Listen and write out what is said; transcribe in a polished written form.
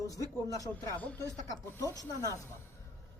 Zwykłą naszą trawą, to jest taka potoczna nazwa.